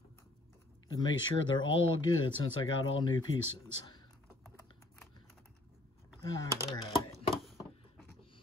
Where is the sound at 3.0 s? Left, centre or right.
Centre.